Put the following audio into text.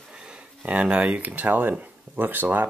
And you can tell it looks a lot